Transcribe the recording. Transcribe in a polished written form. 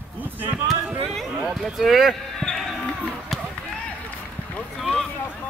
Ja, Plätze!